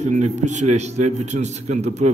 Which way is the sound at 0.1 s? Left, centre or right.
Right.